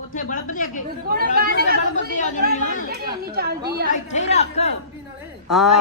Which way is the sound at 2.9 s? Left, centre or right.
Right.